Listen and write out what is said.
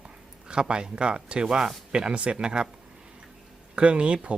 เข้าไปก็ถือว่าเป็นอันเสร็จนะครับ เครื่องนี้ผม